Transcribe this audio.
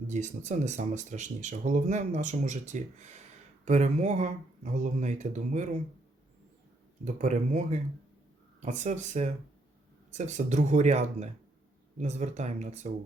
Дійсно, це не саме страшніше. Головне в нашому житті перемога, головне йти до миру, до перемоги. А це все другорядне. Не звертаємо на це увагу.